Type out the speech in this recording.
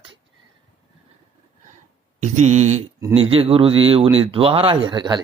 ఇది నిజ గురుదేవుని ద్వారా ఎరగాలి.